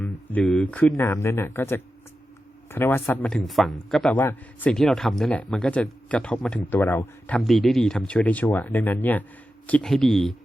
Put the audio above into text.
หรือคลื่นน้ำนั่นน่ะก็จะ เขาเรียกว่าซัดมาถึงฝั่ง ก็แปลว่าสิ่งที่เราทำนั่นแหละ มันก็จะกระทบมาถึงตัวเราทำดีได้ดีทำชั่วได้ชั่ว ดังนั้นเนี่ยคิดให้ดี